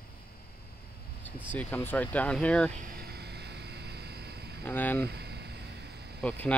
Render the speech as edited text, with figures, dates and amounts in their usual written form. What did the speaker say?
As you can see, it comes right down here, and then we'll connect.